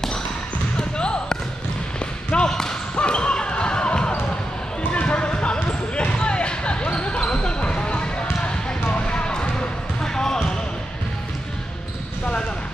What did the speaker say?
好球！ No！这球怎么打那么熟练？对呀。我怎么打到正口上了？太高了，太高了，太高了，再来，再来。